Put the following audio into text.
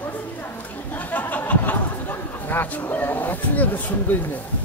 야, 저쪽에도 섬도 있네.